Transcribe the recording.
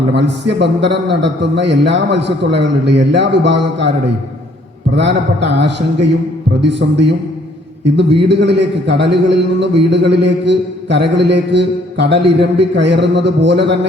മത്സ്യബന്ധനം നടത്തുന്ന എല്ലാ മത്സ്യത്തൊഴിലാളികളുടെയും എല്ലാ വിഭാഗക്കാരുടെയും പ്രധാനപ്പെട്ട ആശങ്കയും പ്രതിസന്ധിയും ഇന്ന് വീടുകളിലേക്ക്, കടലുകളിൽ നിന്ന് വീടുകളിലേക്ക്, കരകളിലേക്ക് കടലിരമ്പി കയറുന്നത് പോലെ തന്നെ.